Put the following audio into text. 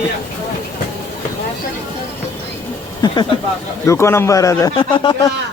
દુકાન નંબર હતા.